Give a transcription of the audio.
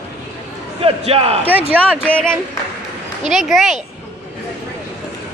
Good job. Good job, Jaden. You did great.